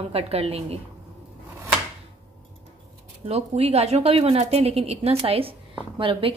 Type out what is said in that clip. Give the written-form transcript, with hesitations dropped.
हम कट कर लेंगे। लोग पूरी गाजरों का भी बनाते हैं, लेकिन इतना साइज़ मुरब्बे।